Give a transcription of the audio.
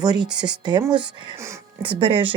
Створіть систему збереження.